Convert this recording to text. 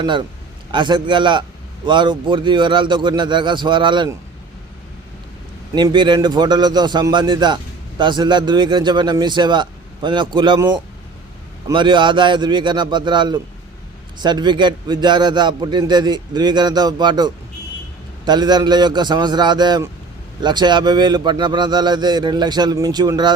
అన్నారు. ఆసక్తి గల వారు పూర్తి వివరాలతో కూడిన దరఖాస్తు ఫారాలను నింపి రెండు ఫోటోలతో సంబంధిత తహసీల్దార్ ధృవీకరించబడిన మీ సేవ పొందిన కులము మరియు ఆదాయ ధృవీకరణ పత్రాలు, సర్టిఫికేట్, విద్యార్హత, పుట్టిన తేదీ ధృవీకరణతో పాటు తల్లిదండ్రుల యొక్క సంవత్సర ఆదాయం 1,50,000, పట్టణ ప్రాంతాలు అయితే 2 లక్షలు మించి ఉండరాదు.